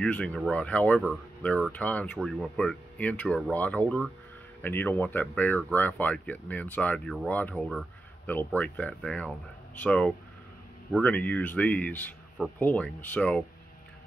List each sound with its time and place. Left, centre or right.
0.0 s speech: centre